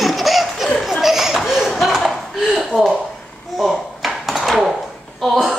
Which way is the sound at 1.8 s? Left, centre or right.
Centre.